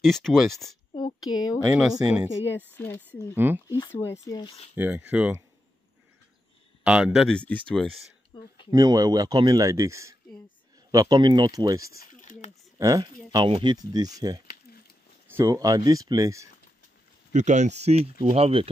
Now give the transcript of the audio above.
East-west. Okay. Are you not seeing it? Yes. Hmm? East west, yes. Yeah, so that is east-west. Okay. Meanwhile, we are coming like this. Yes. We are coming northwest. Yes. Eh? Yes. And we hit this here. So at this place, you can see we have a